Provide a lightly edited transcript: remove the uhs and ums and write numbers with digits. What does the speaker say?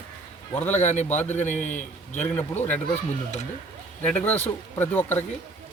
వరదలు కానీ బాధలు కానీ జరిగినప్పుడు రెడ్ క్రాస్ ముందుంటుంది. రెడ్ క్రాస్ ప్రతి ఒక్కరికి.